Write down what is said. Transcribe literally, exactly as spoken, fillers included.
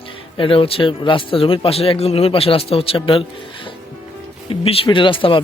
এটা হচ্ছে রাস্তা জমির পাশে, একদম জমির পাশে রাস্তা হচ্ছে আপনার বিশ ফিটের রাস্তা পাবেন।